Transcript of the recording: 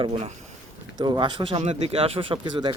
পারবো না। তো আসো, সামনের দিকে আসো, সব কিছু দেখা।